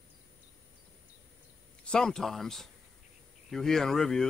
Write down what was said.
Sometimes you hear in reviews